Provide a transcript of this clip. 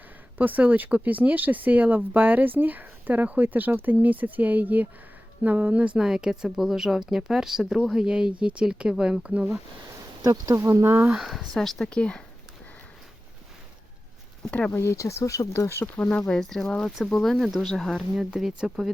Посилочку пізніше сіяла в березні, та рахуйте, жовтень місяць я її, не знаю, яке це було жовтня, перше, друге, я її тільки вимкнула. Тобто вона все ж таки, треба їй часу, щоб вона визріла. Але цибулини дуже гарні. От дивіться, по